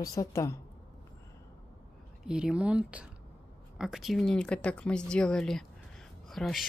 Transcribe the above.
Красота. И ремонт активненько так мы сделали. Хорошо.